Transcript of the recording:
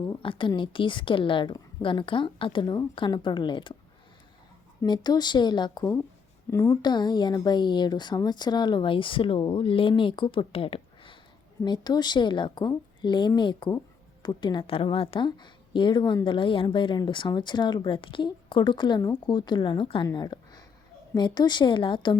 అతన్ని తీసుకెళ్లాడు గనుక అతడు కనపడలేదు. మెతూషెలకు 187 సంవత్సరాల వయస్సులో లెమెకు పుట్టాడు. మెతూషెలకు లెమెకు పుట్టిన తర్వాత 782 సంవత్సరాలు బ్రతికి కొడుకులను కూతుళ్లను కన్నాడు. మెతూషెల.